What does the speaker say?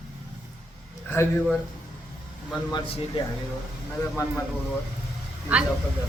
हायवेवर, मनमाड शिर्डी हायवेवर, नगर मनमाड रोडवर चौकात झालं.